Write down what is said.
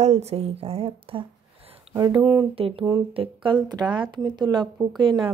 कल से ही गायब था और ढूंढते ढूंढते कल रात में तो लप्पू के नाम।